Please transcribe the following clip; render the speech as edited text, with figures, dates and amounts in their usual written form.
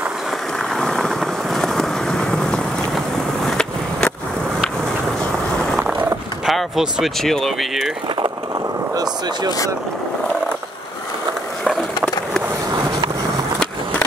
Powerful switch heel over here. Those switch heel flip.